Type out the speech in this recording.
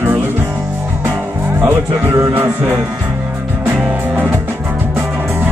Early, but I looked up at her and I said,